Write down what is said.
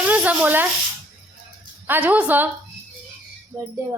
છે મોલા? આજ હું છે? બર્થડે.